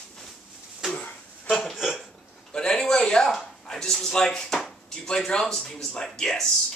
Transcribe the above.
But anyway, yeah, I just was like, do you play drums? And he was like, yes.